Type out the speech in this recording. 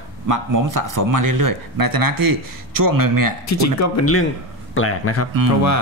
หมักหมมสะสมมาเรื่อยๆในฐานะที่ช่วงหนึ่งเนี่ย ที่จริงก็เป็นเรื่องแปลกนะครับ เพราะว่า